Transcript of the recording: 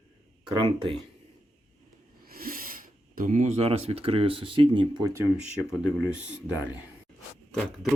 Кранти. Тому зараз відкрию сусідній, потім ще подивлюсь далі. Так,